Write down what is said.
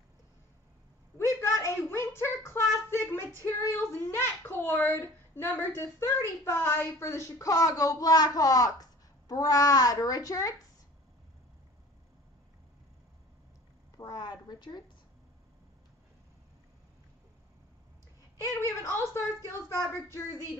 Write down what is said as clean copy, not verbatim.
We've got a Winter Classic Materials net cord, number to 35 for the Chicago Blackhawks, Brad Richards. Brad Richards. And we have an All-Star Skills Fabric jersey.